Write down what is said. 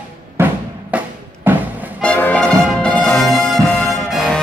(no speech)